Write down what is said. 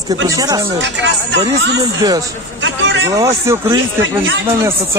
Борис Мельдеш, глава Всеукраинской профессиональной ассоциации.